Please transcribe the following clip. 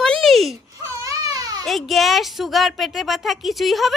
করলি? এই gas, sugar, পেটে ব্যথা কিছুই হবে।